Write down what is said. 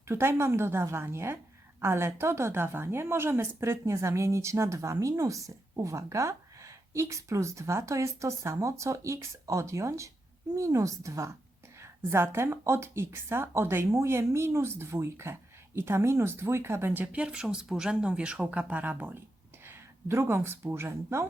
Tutaj mam dodawanie, ale to dodawanie możemy sprytnie zamienić na dwa minusy. Uwaga, x plus 2 to jest to samo, co x odjąć minus 2. Zatem od x odejmuję minus dwójkę i ta minus dwójka będzie pierwszą współrzędną wierzchołka paraboli. Drugą współrzędną